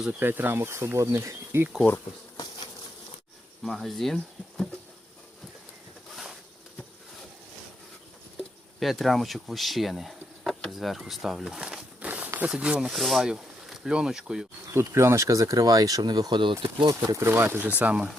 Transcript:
За 5 рамок свободних і корпус. Магазин. 5 рамочок вощини. Зверху ставлю. Все це діло накриваю пленочкою. Тут пленочка закриває, щоб не виходило тепло, перекриваю так же саме.